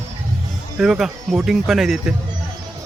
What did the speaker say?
हे बघा, बोटिंग पण आहे तिथे.